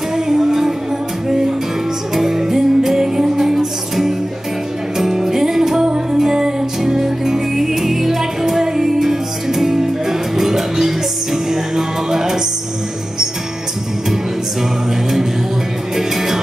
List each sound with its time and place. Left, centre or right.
0.1 s music: centre
2.1 s music: centre